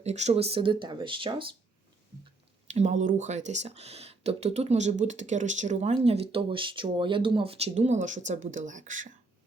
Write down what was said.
Якщо ви сидите весь час і мало рухаєтеся, тобто тут може бути таке розчарування від того, що я думав чи думала, що це буде легше.